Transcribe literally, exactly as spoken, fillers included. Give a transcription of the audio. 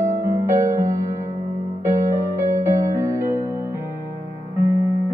(no speech)